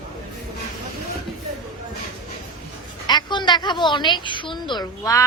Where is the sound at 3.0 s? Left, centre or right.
Centre.